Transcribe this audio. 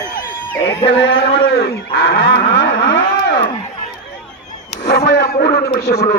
సమయం 3 నిమిషములు.